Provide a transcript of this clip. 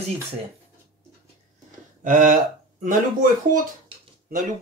Позиции. На любой ход, на любой